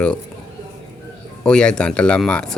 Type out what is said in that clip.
တို့အုတ်ရိုက်တန်တလက်မ။